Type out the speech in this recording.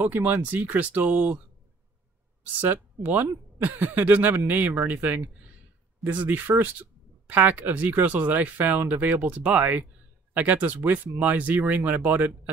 Pokemon ZCrystal Set 1? It doesn't have a name or anything. This is the first pack of Z-Crystals that I found available to buy. I got this with my Z-Ring when I bought it.